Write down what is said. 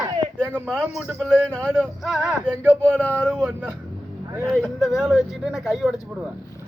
எங்க மாமூட்டு பிள்ளைய நானும் எங்க போனாலும் ஒன்னா. இந்த வேலை வச்சுக்கிட்டு நான் கை உடைச்சு போடுவேன்.